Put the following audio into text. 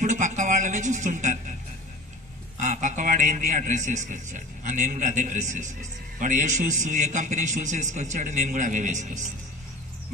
ఇప్పుడు పక్క వాళ్ళనే చూస్తుంటారు. ఆ పక్కవాడు ఏంటి ఆ డ్రెస్ వేసుకొచ్చాడు, నేను కూడా అదే డ్రెస్ వేసుకొస్తాను. వాడు ఏ షూస్, ఏ కంపెనీ షూస్ వేసుకొచ్చాడు, నేను కూడా అవే వేసుకొస్తాను.